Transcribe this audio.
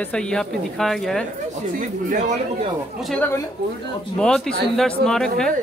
ऐसा यहाँ पे दिखाया गया है। बहुत ही सुंदर स्मारक है।